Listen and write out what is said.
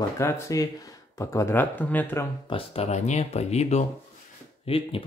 Локации, по квадратным метрам, по стороне, по виду. Вид неплохой.